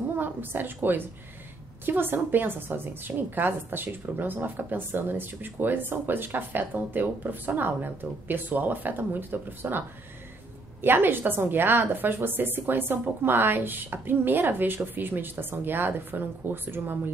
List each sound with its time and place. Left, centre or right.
0.2 s a woman's voice: right